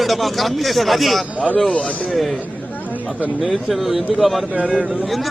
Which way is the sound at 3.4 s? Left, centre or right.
Centre.